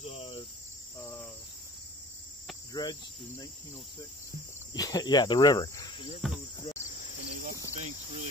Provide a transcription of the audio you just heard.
Dredged in 1906. Yeah, the river. The river was dredged, and they left the banks really.